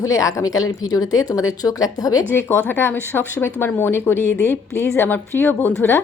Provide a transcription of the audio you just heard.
হলে আগামীকালের ভিডিওতে তোমাদের চোখ রাখতে হবে। যে কথাটা আমি সবসময় তোমার মনে করিয়ে দিই, প্লিজ আমার প্রিয় বন্ধুরা।